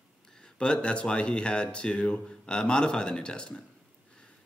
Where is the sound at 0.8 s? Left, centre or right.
Centre.